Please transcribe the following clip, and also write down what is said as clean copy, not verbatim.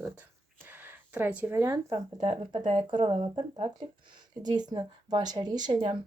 Тут. Третій варіант вам випадає королева Пентаклів. Дійсно, ваше рішення.